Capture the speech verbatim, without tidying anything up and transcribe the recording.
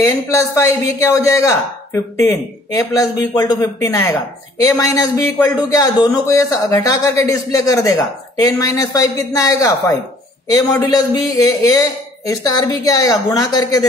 Ten plus five ये क्या हो जाएगा? Fifteen. A plus B equal to fifteen आएगा। A minus B equal to क्या, दोनों को ये घटा करके डिस्प्ले कर देगा। Ten minus five कितना आएगा? Five. A modulus B, A A star B क्या आएगा, गुणा करके दे।